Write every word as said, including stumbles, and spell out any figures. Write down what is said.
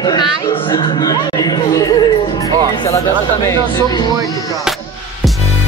Demais. Ó, ela dança também. Dançou muito, cara.